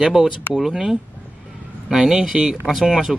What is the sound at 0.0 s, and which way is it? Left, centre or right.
Speech, centre.